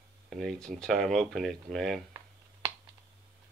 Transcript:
I need some time open it, man.